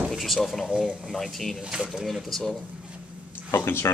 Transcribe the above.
Put yourself in a hole 19 and expect to win at this level. How concerned